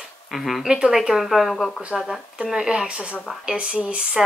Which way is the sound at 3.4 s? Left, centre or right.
Right.